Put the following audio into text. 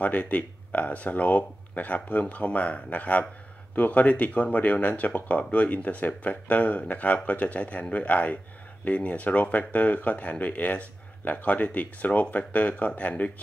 Quadratic slope นะครับเพิ่มเข้ามานะครับ ตัว quadratic growth model นั้นจะประกอบด้วย intercept factor นะครับก็จะใช้แทนด้วย I linear slope factor ก็แทนด้วย S และ quadratic slope factor ก็แทนด้วย